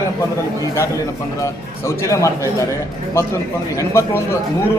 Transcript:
ಏನಪ್ಪ ಅಂದ್ರೆ ಈಗಾಗಲೇ ಏನಪ್ಪ ಅಂದ್ರೆ ಶೌಚಾಲಯ ಮಾಡ್ತಾ ಇದ್ದಾರೆ. ಮತ್ತು ಏನಪ್ಪ ಅಂದ್ರೆ ಹೆಣ್ಮಕ್ಳು ಒಂದು 100.